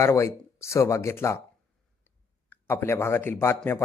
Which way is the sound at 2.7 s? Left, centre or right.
Left.